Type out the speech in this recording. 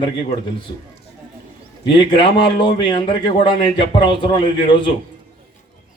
అందరికీ కూడా తెలుసు. ఈ గ్రామాల్లో మీ అందరికీ కూడా నేను చెప్పనవసరం లేదు. ఈరోజు.